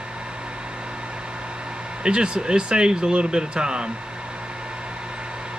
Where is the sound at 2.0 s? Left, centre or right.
Right.